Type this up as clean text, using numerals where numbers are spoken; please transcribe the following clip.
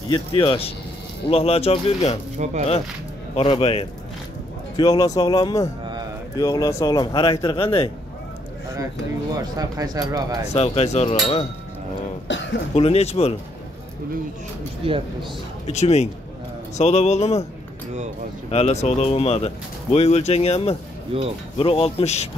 7 yosh. Uloqlar chopib yurgan. Chopadi. Ha? Qorabayir. Tuyoqlar sog'lommi? Ha. Tuyoqlar sog'lom. Xarakteri qanday? Xarakteri yuvosh, sal qaysarroq. Sal qaysarroq, ha? Puli nechi pul? Puli 3 deyapmiz. 3000. Savdo bo'ldimi? Yo'q, hozir. Hali savdo bo'lmadi. Bo'yi o'lchanganmi? Yo'q. 1.60.